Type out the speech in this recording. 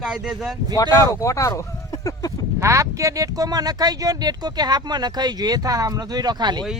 કાયદેસર. કોટારો કોટારો. હાફ કે ડેટકો માં નખાઈ ગયો ને ડેટકો કે હાફ માં નખાઈ ગયો, એ થા હમણાં જોઈ લો ખાલી.